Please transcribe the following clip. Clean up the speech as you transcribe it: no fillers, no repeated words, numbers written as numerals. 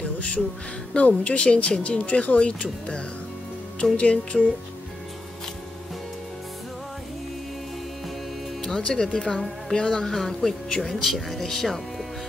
流苏。那我们就先前进最后一组的中间珠，然后这个地方不要让它会卷起来的效果。